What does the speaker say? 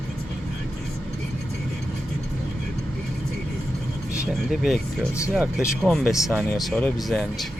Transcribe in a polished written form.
Şimdi bekliyoruz. Yaklaşık 15 saniye sonra bize yanacak.